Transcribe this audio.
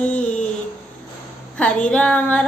Hari Rama.